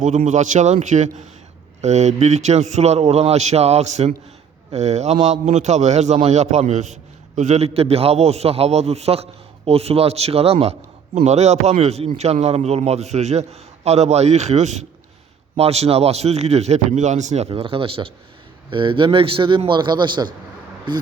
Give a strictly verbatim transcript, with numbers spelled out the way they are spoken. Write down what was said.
Budumuzu açalım ki e, biriken sular oradan aşağı aksın. E, ama bunu tabii her zaman yapamıyoruz. Özellikle bir hava olsa, hava tutsak o sular çıkar ama bunları yapamıyoruz. İmkanlarımız olmadığı sürece arabayı yıkıyoruz. Marşına basıyoruz, gidiyoruz. Hepimiz aynısını yapıyoruz arkadaşlar. E, demek istediğim bu arkadaşlar. Bizi